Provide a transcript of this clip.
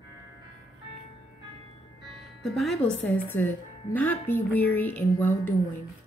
The Bible says to not be weary in well-doing.